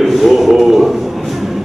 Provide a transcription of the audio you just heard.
ಓಹೋ.